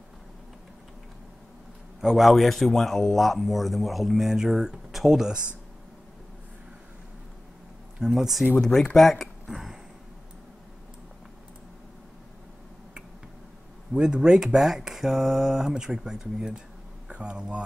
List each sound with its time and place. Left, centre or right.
2.0 s a man's voice: centre
8.0 s speech: centre
8.5 s speech: centre
13.9 s speech: centre